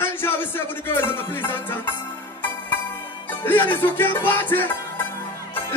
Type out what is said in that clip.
Enjoy yourself with the girls and the please and thanks. Ladies, we can't party.